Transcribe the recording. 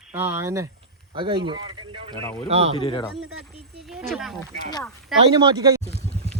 ആ എന്നെ അത് കഴിഞ്ഞു. എടാ, ഒരു അതിന് മാറ്റി കൈ.